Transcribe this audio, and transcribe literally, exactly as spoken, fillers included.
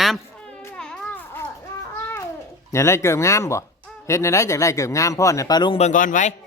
าม อยากได้เกิบงามบ่เฮ็ดแนวใดอยากได้เกิบงามพ่อน่ะป้าลุงเบิ่งก่อนไว้